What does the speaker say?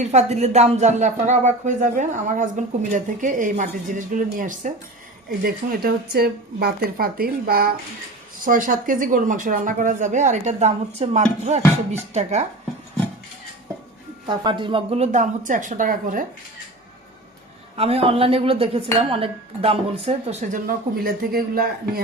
পাতিলের দাম জানলে আপনারা অবাক হয়ে যাবেন। আমার হাজব্যান্ড কুমিল্লা থেকে এই মাটির জিনিসগুলো নিয়ে আসছে। এই দেখুন, এটা হচ্ছে বাতের পাতিল, বা 6-7 কেজি গরুর মাংস রান্না করা যাবে। আর এটার দাম হচ্ছে মাত্র 120 টাকা। তার পাটির মগগুলোর দাম হচ্ছে 100 টাকা করে। আমি অনলাইনে এগুলো দেখেছিলাম, অনেক দাম বলছে, তো সেজন্য কুমিল্লা থেকে এগুলা নিয়ে।